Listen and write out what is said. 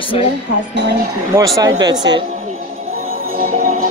Dealer has 90. More side bets hit.